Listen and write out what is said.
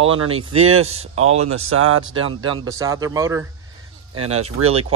All underneath this, all in the sides, down beside their motor. And it's really quite.